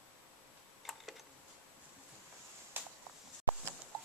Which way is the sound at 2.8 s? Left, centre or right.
Right.